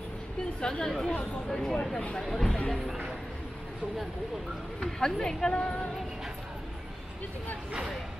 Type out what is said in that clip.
跟住上咗去之後，過咗之後就唔係我哋第一，仲有人好過你，肯定㗎啦。一定有人好過你。